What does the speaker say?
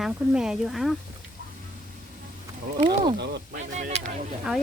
ามคุณแม่อยู่เอ้า เอารถเอารถไม่ได้ถ่าย เอา